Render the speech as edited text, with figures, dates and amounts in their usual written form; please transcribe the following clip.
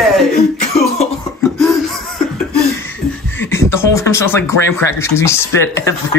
Cool. The whole room smells like graham crackers because we spit everywhere.